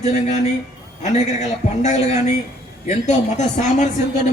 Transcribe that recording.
కానీ అనేక రకాల పండగలు కానీ ఎంతో మత సామరస్యంతో.